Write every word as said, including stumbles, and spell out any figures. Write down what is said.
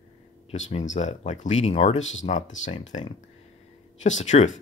Just means that like leading artist is not the same thing. It's just the truth.